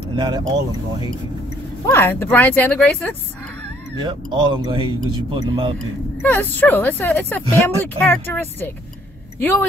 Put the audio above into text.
And now that all of them gonna hate you. Why? The Bryants and the Graysons? Yep, all of them gonna hate you because you putting them out there. Yeah, it's true. It's a family characteristic. You always